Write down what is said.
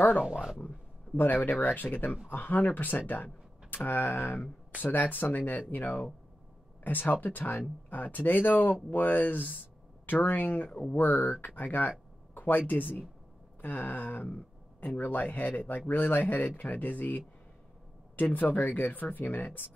A lot of them, but I would never actually get them 100% done. So that's something that, you know, has helped a ton. Today, though, was during work, I got quite dizzy and real lightheaded, like really lightheaded, kind of dizzy. Didn't feel very good for a few minutes.